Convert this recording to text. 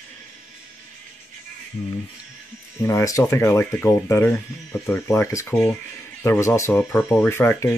You know, I still think I like the gold better, but the black is cool. There was also a purple refractor.